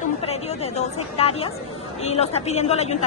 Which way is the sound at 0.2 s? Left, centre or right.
Centre.